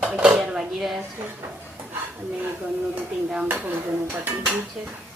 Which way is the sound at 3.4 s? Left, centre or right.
Right.